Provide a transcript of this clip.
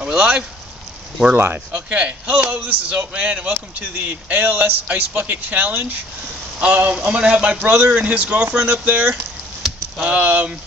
Are we live? We're live. Okay. Hello, this is Oatman, and welcome to the ALS Ice Bucket Challenge. I'm gonna have my brother and his girlfriend up there.